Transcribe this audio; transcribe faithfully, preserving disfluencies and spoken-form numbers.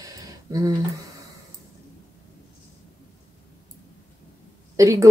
Ригал.